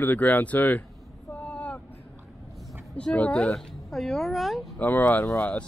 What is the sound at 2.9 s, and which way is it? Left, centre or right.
Speech, centre.